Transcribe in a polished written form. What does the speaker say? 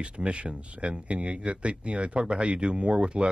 Missions, and they talk about how you do more with less.